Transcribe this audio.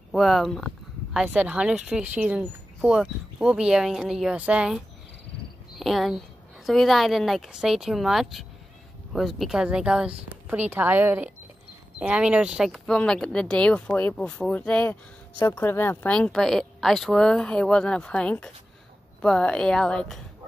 Where I said Hunter Street Season 4 will be airing in the USA. And the reason I didn't like say too much was because like I was pretty tired. And I mean, it was like filmed like the day before April Fool's Day, so it could have been a prank, but I swear it wasn't a prank. But yeah, like.